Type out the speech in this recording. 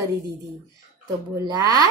કરી દીધી. તો બોલા.